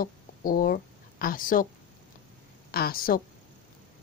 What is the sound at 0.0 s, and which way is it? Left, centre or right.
Speech, left.